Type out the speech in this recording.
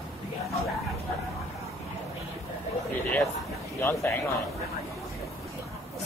BTS ย้อนแสงหน่อย